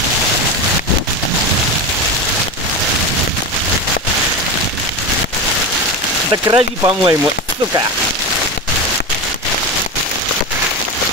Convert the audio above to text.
До крови, по-моему, сука.